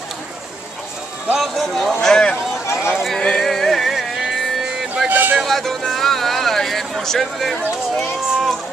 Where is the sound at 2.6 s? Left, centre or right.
Left.